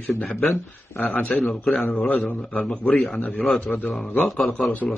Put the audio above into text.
في ابن حبان عن سعيد المقبري عن أبي هريرة رضي الله عنه قال قال رسول الله.